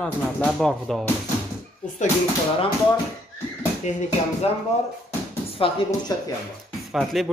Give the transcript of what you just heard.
Xizmatlar bor, xudo xohlasa. Usta gruppalar ham bor, texnikamiz ham bor, sifatli брусчатка ham bor. Sifatli.